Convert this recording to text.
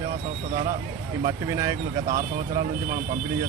సేవా సంస్థ ద్వారా ఈ మట్టి వినాయకులు గత 6 సంవత్సరాల నుంచి మనం పంపిణీ.